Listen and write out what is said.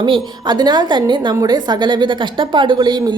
അതിനാൽ തന്നെ നമ്മുടെ സകലവിധ കഷ്ടപ്പാടുകളെയും.